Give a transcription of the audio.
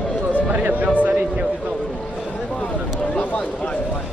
S-a speriat, mi-am sărit eu.